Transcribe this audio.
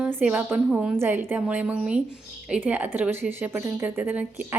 सेवा पण होऊन जाईल. त्यामुळे मग मी इथे अथर्वशीर्ष पठण करते. तर नक्की.